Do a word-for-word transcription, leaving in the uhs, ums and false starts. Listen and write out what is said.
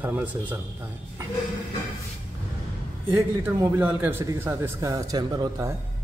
Thermal sensor होता है। एक litre Mobil oil capacity के साथ इसका चैम्बर होता है।